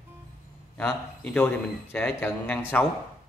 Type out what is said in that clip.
Đó, intro thì mình sẽ chọn ngăn 6.